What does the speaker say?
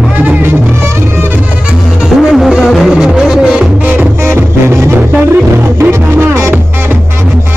Están ricas las jícamas.